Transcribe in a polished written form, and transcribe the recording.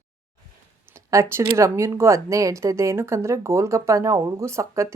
Actually ರಮ್ಯನ್ಗೂ ಅದನ್ನೇ ಹೇಳ್ತಾಯಿದ್ದೆ, ಏನಕ್ಕಂದರೆ ಗೋಲ್ಗಪ್ಪನ ಅವಳಿಗೂ ಸಖತ್.